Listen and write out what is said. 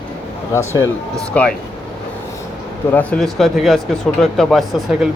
Rasel sky. তো Rasel sky থেকে আজকে ছোট একটা বাচ্চা সাইকেল।